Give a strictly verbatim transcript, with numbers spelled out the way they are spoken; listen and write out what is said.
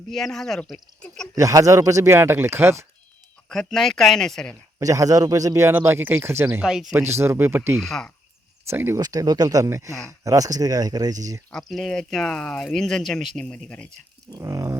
बियाणं हजार रुपये. म्हणजे हजार रुपयाचं बियाणं टाकले, खत? खत नाही, काय नाही सर याला. म्हणजे हजार रुपयाचं बियाणं, बाकी काही खर्च नाही. काहीच नाही. पंचवीस हजार रुपये पट्टी. हा. चांगली गोष्ट आहे, डोक्याला ताण नाही. हा. रास कसं काय करायची? आपले याच्या विंजनच्या मिशनीमध्ये करायचं. अं,